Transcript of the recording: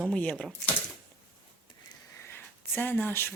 Євро. Це наш.